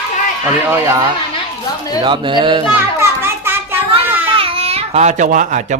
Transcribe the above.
โอริโอยักษ์ มานะอีกรอบนึง อีกรอบนึง ต่อไปตาจะว่าหนูแก่แล้ว อาจจะว่าอาจจะ